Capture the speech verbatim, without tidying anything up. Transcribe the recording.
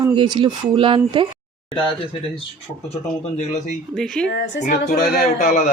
গিয়েছিল ফুল আনতে। যেটা আছে সেটা ছোট্ট ছোট মতন, যেগুলো সেই দেখি। ফুলের তোড়া যায়, ওটা আলাদা।